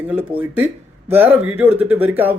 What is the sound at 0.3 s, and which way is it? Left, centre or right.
Speech, centre.